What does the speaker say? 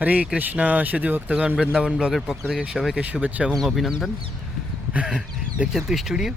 হরে কৃষ্ণ সুধী ভক্তগণ, বৃন্দাবন ব্লগের পক্ষ থেকে সবাইকে শুভেচ্ছা এবং অভিনন্দন। দেখছেন তো স্টুডিও।